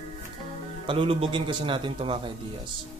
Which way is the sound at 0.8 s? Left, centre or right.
Right.